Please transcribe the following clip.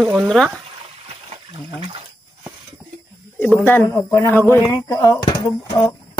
Onra. Ibugtan. Agoy.